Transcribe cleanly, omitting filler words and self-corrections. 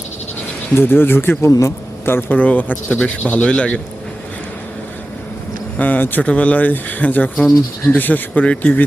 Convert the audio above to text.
যদিও ঝুঁকিপূর্ণ, তারপরেও হাঁটতে বেশ ভালোই লাগে। ছোটোবেলায় যখন বিশেষ করে টিভি।